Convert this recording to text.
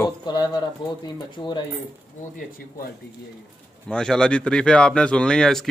बहुत क्लेवर है, बहुत ही मच्योर है ये, बहुत ही अच्छी क्वालिटी की है ये। माशाल्लाह जी, तारीफें आपने सुन ली है इसकी।